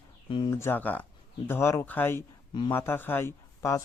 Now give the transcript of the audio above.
জাগা। ধর খাই, মাথা খাই, পা।